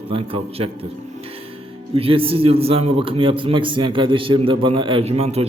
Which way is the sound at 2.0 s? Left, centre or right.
Right.